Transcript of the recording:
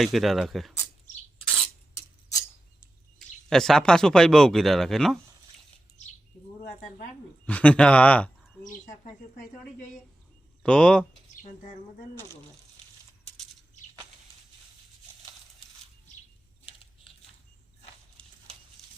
કર્યા રાખે. એ સાફા સફાઈ બહુ કર્યા રાખે નો. મુરવા તાર બાર ને. હા. એની સફાઈ સફાઈ થોડી જોઈએ. તો અંધાર મુદલ ન ગમે.